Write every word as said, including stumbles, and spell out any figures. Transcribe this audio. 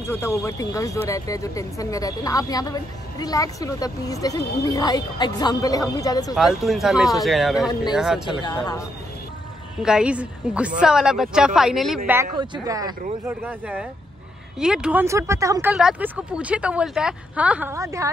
जो होता है ओवर थिंकर्स जो रहते हैं, जो टेंशन में रहते हैं ना, आप यहाँ पे रिलैक्स फील होता है, पीस। जैसे मेरा एक एग्जाम्पल है, हम भी ज़्यादा सोचते हैं। फालतू इंसान नहीं सोचेगा यहाँ बैठ के, यहाँ अच्छा लगता है। हाँ। गाइस गुस्सा वाला बच्चा फाइनली बैक हो चुका है। ड्रोन शॉट कहाँ से आया? ये ड्रोन शॉट पता, हम कल रात को इसको पूछे तो बोलता है हाँ हाँ ध्यान।